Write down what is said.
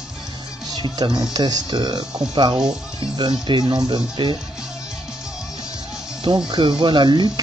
Suite à mon test comparo bumpé non bumpé. Donc voilà, Luc.